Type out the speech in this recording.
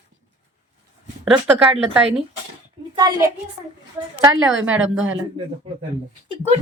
रक्त काढलं ताईनी. मी चालले. चालल्या होय मॅडम धुवायला.